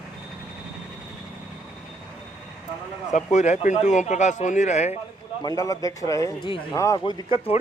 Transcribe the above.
सब कोई रहे, पिंटू ओम प्रकाश सोनी रहे, मंडल अध्यक्ष रहे। जी। हाँ, कोई दिक्कत थोड़ी।